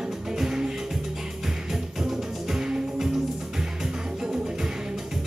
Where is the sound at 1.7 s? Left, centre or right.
Centre.